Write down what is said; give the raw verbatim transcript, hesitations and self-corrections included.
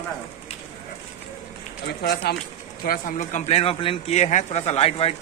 अभी थोड़ा सा हम थोड़ा सा हम लोग कंप्लेन वम्प्लेन किए हैं, थोड़ा सा लाइट वाइट।